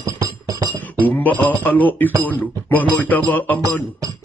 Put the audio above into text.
Uma ʻaʻalo ʻi fonu, mo ʻaloʻi tava ʻa manu.